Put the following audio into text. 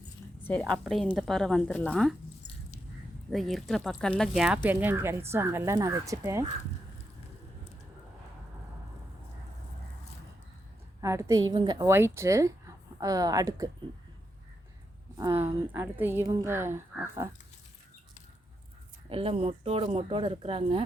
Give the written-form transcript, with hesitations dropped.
சரி, அப்படியே இந்த பறம் வந்துடலாம். இது இருக்கிற பக்கம்லாம் கேப் எங்கே எங்கே கிடைச்சோ அங்கெல்லாம் நான் வச்சுட்டேன். அடுத்து இவங்க ஒயிட்டு அடுக்கு. அடுத்து இவங்க ஆஹா எல்லாம் மொட்டோட மொட்டோடு இருக்கிறாங்க.